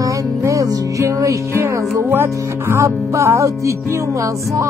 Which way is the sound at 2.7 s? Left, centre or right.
Right.